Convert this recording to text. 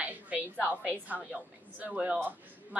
肥皂非常有名，所以我有买。